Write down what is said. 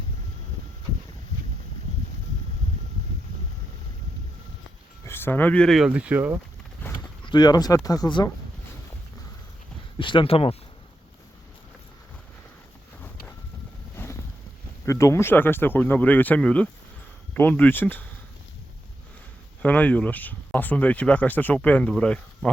Efsane bir yere geldik ya. Şurada yarım saat takılsam işlem tamam. Ve donmuş arkadaşlar, koyunlar buraya geçemiyordu. Donduğu için fena yiyorlar. Mahsun ve ekibi arkadaşlar çok beğendi burayı.